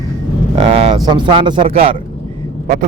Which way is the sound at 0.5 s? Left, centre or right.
Centre.